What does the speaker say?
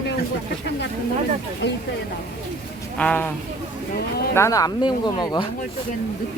매운 거 사탕 같은 거는 더 있어야 나와. 아, 나는 안 매운 거 먹어. 영월 쪽에는 늦게.